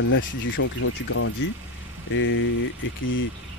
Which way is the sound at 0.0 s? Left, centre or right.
Left.